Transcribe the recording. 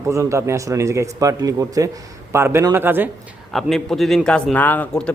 পর্যন্ত আপনি আসলে নিজেকে এক্সপার্টলি করতে পারবেনও না কাজে। আপনি প্রতিদিন কাজ না করতে।